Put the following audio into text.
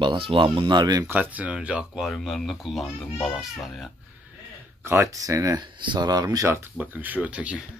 Balas. Ulan bunlar benim kaç sene önce akvaryumlarımda kullandığım balaslar ya. Kaç sene sararmış artık, bakın şu öteki.